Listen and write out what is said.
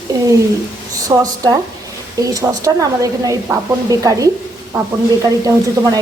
এই সসটা না আমাদের এখানে ওই পাপন বেকারিটা হচ্ছে তোমার।